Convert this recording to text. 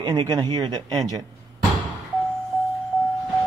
And you're gonna hear the engine.